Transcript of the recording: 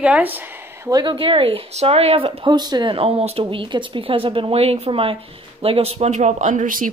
Guys, Lego Gary. Sorry I haven't posted in almost a week. It's because I've been waiting for my Lego SpongeBob Undersea